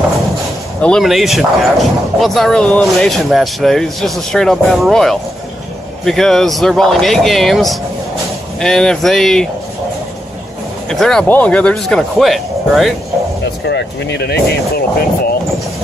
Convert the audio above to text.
Elimination match. Well, it's not really an elimination match today. It's just a straight-up battle royal. Because they're bowling 8 games, and if they're not bowling good, they're just going to quit, right? That's correct. We need an 8-game total pinfall.